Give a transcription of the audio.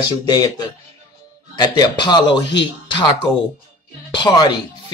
Day at the Apollo Heat Taco Party.